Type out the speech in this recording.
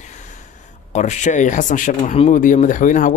Qorshe ay Xasan Sheekh Maxamuud iyo madaxweynaha.